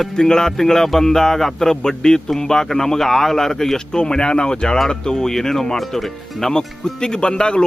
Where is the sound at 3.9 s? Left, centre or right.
Left; by 6.5 s centre.